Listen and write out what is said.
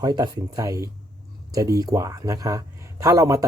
ค่อยตัดสินใจ จะดีกว่านะคะ ถ้าเรามาตัด